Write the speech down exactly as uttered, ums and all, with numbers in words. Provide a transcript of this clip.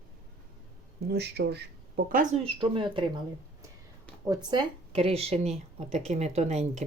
Ну що ж, показую, що ми отримали. Оце кришені отакими тоненькими.